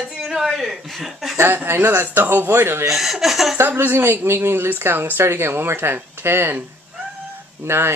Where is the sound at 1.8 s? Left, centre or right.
Right.